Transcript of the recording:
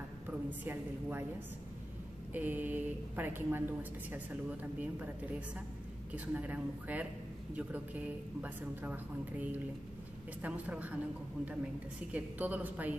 Provincial del Guayas, para quien mando un especial saludo también, para Teresa, que es una gran mujer. Yo creo que va a ser un trabajo increíble. Estamos trabajando en conjuntamente, así que todos los países.